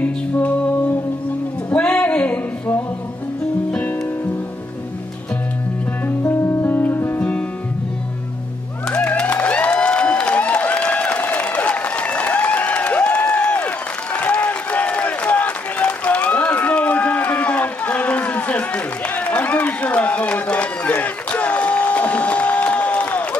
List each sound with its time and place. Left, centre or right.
0.0 s music: centre
6.0 s music: left
7.2 s music: centre
8.9 s a sound: centre
14.1 s applause: centre